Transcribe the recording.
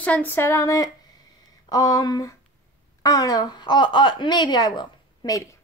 Set on it. I don't know. Maybe I will. Maybe.